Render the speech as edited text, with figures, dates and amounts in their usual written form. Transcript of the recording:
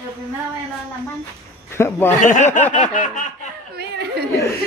Primero voy a lavar la mano. Mire.